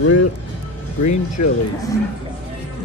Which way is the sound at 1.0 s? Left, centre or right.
Left.